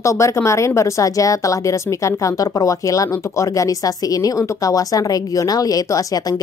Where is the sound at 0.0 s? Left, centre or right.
Left.